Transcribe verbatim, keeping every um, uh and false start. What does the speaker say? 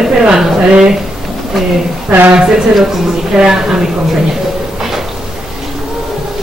Pero anotaré eh, para hacérselo comunicar a, a mi compañero.